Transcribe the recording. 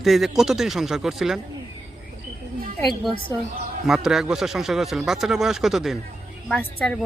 তো এই যে কতদিন সংসার করছিলেন? 1 বছর। মাত্র 1 বছর সংসার করছিলেন। বাচ্চাটার বয়স কতদিন? বাচ্চার।